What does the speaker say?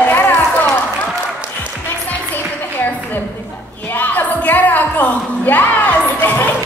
Ako. Next time, say it with a hair flip. Yeah. Kabogera ako. Yes!